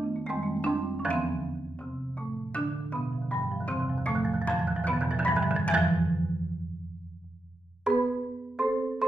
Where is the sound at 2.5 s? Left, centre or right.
Left.